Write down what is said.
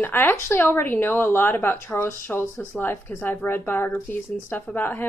I actually already know a lot about Charles Schulz's life because I've read biographies and stuff about him.